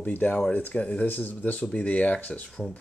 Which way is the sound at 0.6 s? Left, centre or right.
Left.